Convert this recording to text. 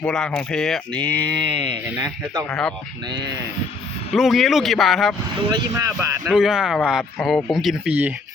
โบราณของเท นี่เห็นไหมไม่ต้อง ครับ บอกนี่ ลูกนี้ลูกกี่บาทครับ ลูกละ25 บาทนะ ลูก25 บาท โอ้โหผมกินฟรี